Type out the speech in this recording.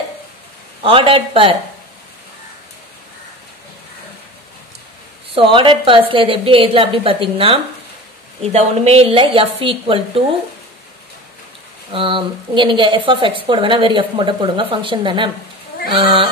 Ordered pair. So ordered pairsல இது எப்படி எழுதலாம் அப்படின்னு பார்த்தீங்கன்னா, இதை ஒன்றுமே இல்லை, F equal to, இங்கே நீங்கள் F of X போட வேணா, வெறும் எஃப் மட்டும் போடுங்க, ஃபங்க்ஷன் தானே.